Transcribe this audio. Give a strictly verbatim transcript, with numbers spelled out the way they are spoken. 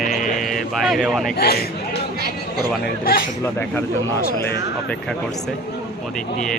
বাইরে অনেকে কোরবানির দৃশ্যগুলো দেখার জন্য আসলে অপেক্ষা করছে। ওদিক দিয়ে।